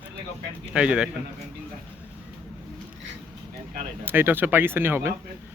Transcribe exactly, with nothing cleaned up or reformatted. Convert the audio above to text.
এই যে দেখেন, এইটা হচ্ছে পাকিস্তানি হবে।